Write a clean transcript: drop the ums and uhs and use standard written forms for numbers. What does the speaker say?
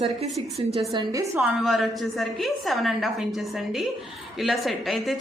వచ్చేసరికి 6 ఇంచెస్ అండి. స్వామివారు వచ్చేసరికి 7.5 ఇంచెస్ అండి. ఇలా సెట్ అయితే.